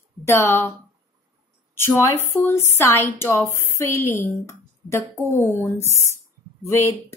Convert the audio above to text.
The joyful sight of filling the cones with